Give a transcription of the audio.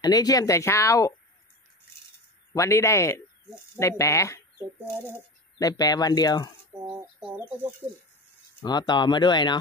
อันนี้เชื่อมแต่เช้า วันนี้ได้แปะ ได้แปะวันเดียว ต่อแล้วก็ยกขึ้น อ๋อต่อมาด้วยเนาะ